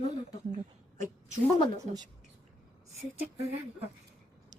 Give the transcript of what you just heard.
아니, 중박만 나온다. 90. 슬쩍.